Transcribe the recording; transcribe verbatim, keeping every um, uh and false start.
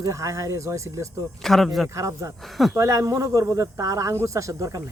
যে হায় হায় রে জয় সিডলেস তো খারাপ জাত। খারাপ জাত, তাহলে আমি মনে করবো যে তার আঙ্গুর চাষের দরকার নাই।